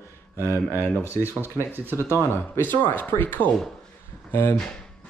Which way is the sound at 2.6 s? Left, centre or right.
Left.